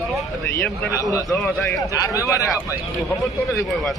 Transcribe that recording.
એટલે એમ તને કહું છું, 10 થાય એમ. ચાર વ્યવહારે કપાય. તું સમજતો નથી કોઈ વાત.